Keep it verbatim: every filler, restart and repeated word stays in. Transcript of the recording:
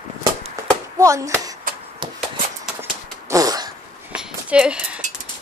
One, two.